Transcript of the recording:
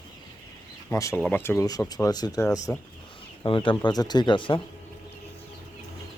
মাশাল্লাহ, বাচ্চাগুলো সব ছড়াই ছিটায় আছে এবং টেম্পারেচার ঠিক আছে।